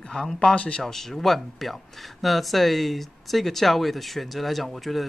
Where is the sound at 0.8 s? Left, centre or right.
Centre.